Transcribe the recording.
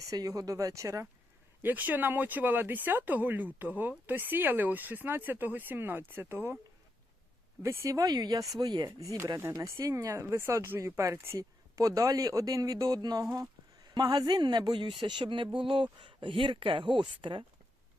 Його до вечора. Якщо намочувала 10 лютого, то сіяли ось 16-17. Висіваю я своє зібране насіння, висаджую перці подалі один від одного. Магазин не боюся, щоб не було гірке, гостре.